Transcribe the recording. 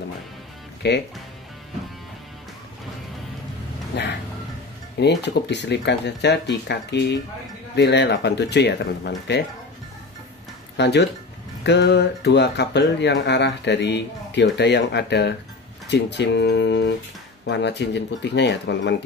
Oke. Nah, ini cukup diselipkan saja di kaki relay 87 ya teman-teman. Oke. Lanjut ke dua kabel yang arah dari dioda yang ada cincin warna cincin putihnya ya teman-teman.